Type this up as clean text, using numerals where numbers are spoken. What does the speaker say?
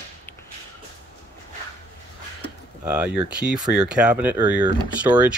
Your key for your cabinet or your storage.